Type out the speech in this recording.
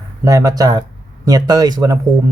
ได้มาจากเฮียเต้ยสุวรรณภูมิ